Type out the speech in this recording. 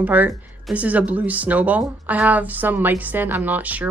Part. This is a blue snowball. I have some mic stand. I'm not sure.